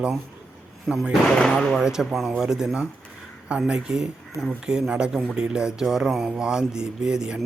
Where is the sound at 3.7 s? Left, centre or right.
Centre.